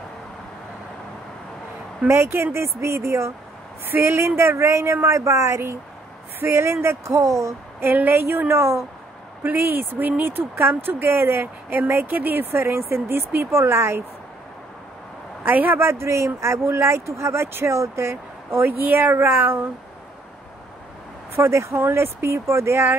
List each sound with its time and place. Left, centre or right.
2.0 s speech: right
5.0 s speech: right
7.8 s speech: right
8.5 s speech: right
9.4 s speech: right
11.7 s speech: right
15.4 s a man's voice: right
15.8 s speech: right
16.3 s speech: right
18.7 s speech: right
21.4 s speech: right
21.7 s speech: right